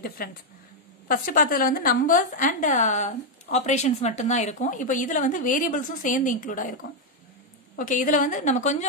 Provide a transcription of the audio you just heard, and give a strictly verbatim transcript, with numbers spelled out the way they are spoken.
Difference. First பார்த்ததுல வந்து numbers and operations மட்டும்தான் இருக்கும். இப்போ இதில் வந்து வேரியபிள்ஸும் சேர்ந்து இன்க்ளூட் ஆயிருக்கும். ஓகே, இதில் வந்து நம்ம கொஞ்சம்.